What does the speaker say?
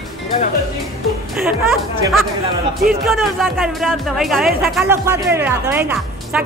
Chisco no saca el brazo. Venga, a ver, saca los cuatro el brazo, venga.